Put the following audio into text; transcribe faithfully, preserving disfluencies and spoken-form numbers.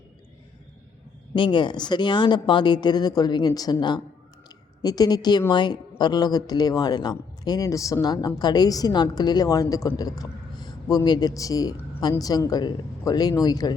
நீங்கள் சரியான பாதையை தெரிந்து கொள்வீங்கன்னு சொன்னால் நித்திய நித்தியமாய் பரலோகத்திலே வாழலாம். ஏனென்று சொன்னால் நம் கடைசி நாட்களிலே வாழ்ந்து கொண்டிருக்கிறோம். பூமி அதிர்ச்சி, பஞ்சங்கள், கொள்ளை நோய்கள்.